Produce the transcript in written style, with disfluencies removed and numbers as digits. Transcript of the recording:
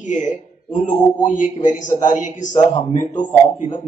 किए उन लोगों को ये क्वेरी सता रही है कि सर हमने तो form fill up.